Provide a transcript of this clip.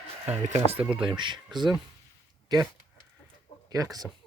Ha, bir tanesi de buradaymış. Kızım gel. Gel kızım.